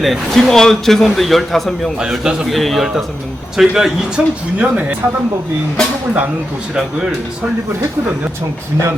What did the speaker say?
네. 지금 죄송합니다. 15명. 아, 15명. 예, 15명. 저희가 2009년에 사단법인 행복을 나눈 도시락을 설립을 했거든요. 2009년에.